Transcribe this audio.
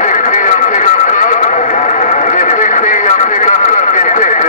6 p.m. pickup truck. The 6 p.m. pickup truck in Texas.